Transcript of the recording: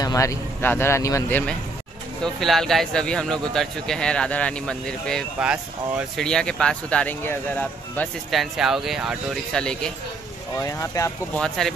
हमारी राधा रानी मंदिर में। तो फिलहाल गाइस अभी हम लोग उतर चुके हैं राधा रानी मंदिर के पास और सीढ़ियाँ के पास उतारेंगे अगर आप बस स्टैंड से आओगे ऑटो रिक्शा लेके। और यहाँ पे आपको बहुत सारे।